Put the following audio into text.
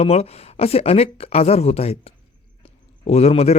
मळमळ असे अनेक आजार होत आहेत. ओझरमध्ये.